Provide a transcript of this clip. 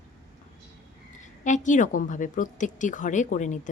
একই রকমভাবে প্রত্যেকটি ঘরে করে নিতে।